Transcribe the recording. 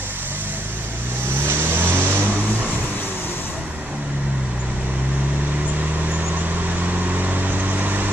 (no speech)